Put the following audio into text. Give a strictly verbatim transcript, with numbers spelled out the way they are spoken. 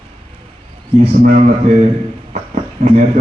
ഈ സമ്മേളനത്തെ നേരത്തെ.